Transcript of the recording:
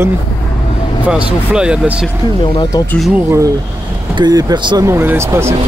Enfin, sauf là, il y a de la circu, mais on attend toujours qu'il y ait personne, on les laisse passer.